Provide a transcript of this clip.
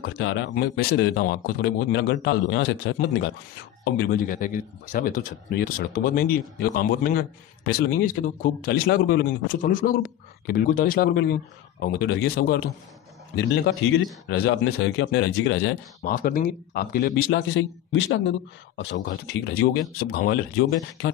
खर्चा आ रहा है, मैं पैसे दे देता हूँ आपको थोड़े बहुत, मेरा घर टाल दो, यहाँ से छत मत निकालो। अब बीरबल जी कहते हैं कि भाई साहब ये तो सड़क तो बहुत महंगी है, ये तो काम बहुत महंगा है, पैसे लगेंगे इसके तो खूब 40 लाख रुपए लगेंगे। अच्छा 40 लाख रुपए? कि बिल्कुल 40 लाख रुपए लगेंगे। और मैं तो डर गया साहूकार। तो बीरबल ने कहा ठीक है जी, राजा अपने शहर के अपने राज्य के राजा है, माफ़ कर देंगे आपके लिए 20 लाख ही सही, 20 लाख दे दो। अब साहूकार तो ठीक राजी हो गया, सब गाँव वाले राजी हो गए क्या।